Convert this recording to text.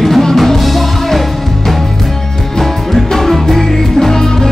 Quando fai, ritorno ti ritrovo.